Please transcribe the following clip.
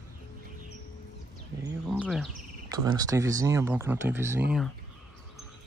E vamos ver. Tô vendo se tem vizinho, bom que não tem vizinho.